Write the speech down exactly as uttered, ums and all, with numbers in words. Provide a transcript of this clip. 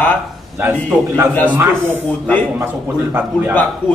L al stoke, l al fon mas, l al fon mas yon kote l pa pou l pa.